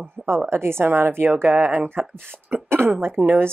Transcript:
a decent amount of yoga and kind of like nose